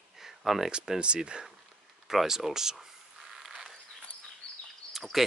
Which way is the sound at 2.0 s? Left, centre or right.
Centre.